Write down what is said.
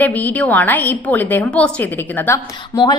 Video ആണ് ഇപ്പോൾ ഇദ്ദേഹം പോസ്റ്റ് ചെയ്തിരിക്കുന്നത്. മോഹൻലാൽ.